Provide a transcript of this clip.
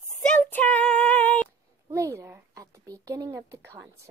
So time! Later, at the beginning of the concert.